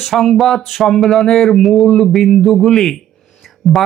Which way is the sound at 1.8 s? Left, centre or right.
Centre.